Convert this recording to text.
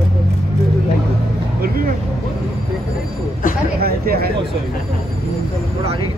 Thank you. थोड़ा आगे।